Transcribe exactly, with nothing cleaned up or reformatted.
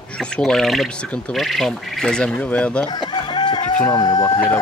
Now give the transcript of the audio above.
Şu sol ayağında bir sıkıntı var. Tam gezemiyor veya da işte tutunamıyor. Bak yere.